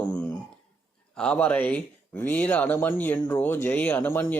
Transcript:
அவரை வீர அனுமன் என்றோ ஜெய் அனுமன்.